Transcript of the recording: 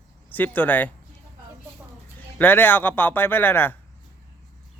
ซิปตัวไหน แล้วได้เอากระเป๋าไปไหมล่ะนะ